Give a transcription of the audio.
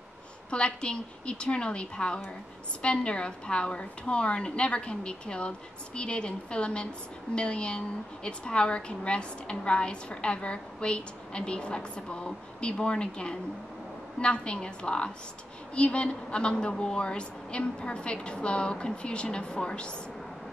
Collecting eternally power, spender of power, torn, never can be killed, speeded in filaments, million, its power can rest and rise forever, wait and be flexible, be born again. Nothing is lost, even among the wars, imperfect flow, confusion of force.